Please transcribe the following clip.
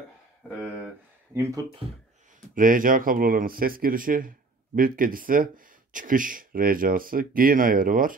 Input RCA kablolarının ses girişi, Bridge ise çıkış RCA'sı. Gain ayarı var.